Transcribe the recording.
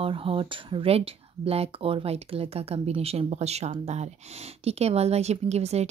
और hot red, black और white colour का कॉम्बिनेशन बहुत शानदार है। ठीक है, world wide shipping की फैसिलिटी।